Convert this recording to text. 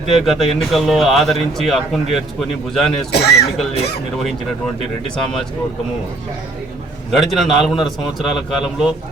అయితే గత ఎన్నికల్లో ఆదరించి హక్కును చేర్చుకొని భుజాన్ని వేసుకొని ఎన్నికలు నిర్వహించినటువంటి రెడ్డి సామాజిక వర్గము గడిచిన 4.5 సంవత్సరాల కాలంలో.